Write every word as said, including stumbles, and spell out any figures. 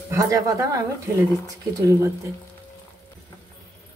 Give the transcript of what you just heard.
ভাজা বাদাম আমি ঢেলে দিচ্ছি খিচুড়ির মধ্যে।